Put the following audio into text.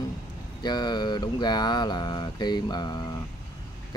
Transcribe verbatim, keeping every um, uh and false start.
Chứ đúng ra là khi mà.